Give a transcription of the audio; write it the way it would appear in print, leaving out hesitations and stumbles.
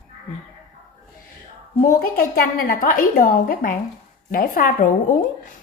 Mua cái cây chanh này là có ý đồ các bạn, để pha rượu uống.